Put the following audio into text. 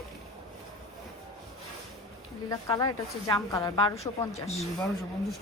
Lilac colour, এটা হচ্ছে জাম colour, 1250। 1250।